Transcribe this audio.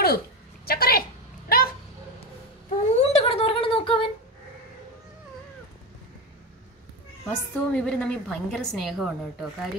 ചക്കരേ, പൂണ്ട് കിടന്നുറങ്ങണം നോക്കവൻ. വസ്തുവും ഇവര് തമ്മിൽ ഭയങ്കര സ്നേഹമാണ് കേട്ടോ. കാര്യം.